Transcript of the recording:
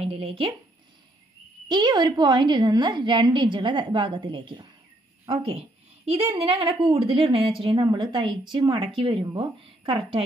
പോയിന്റിലേക്ക്, ഈ ഒരു പോയിന്റിൽ നിന്ന് 2 ഇഞ്ചുള്ള ഭാഗത്തിലേക്ക്. ഓക്കെ, ഇതെന്തിനാ അങ്ങനെ കൂടുതൽ ഇടണമെന്ന് വെച്ചിട്ടുണ്ടെങ്കിൽ നമ്മൾ തയ്ച്ച് മടക്കി വരുമ്പോൾ കറക്റ്റായി.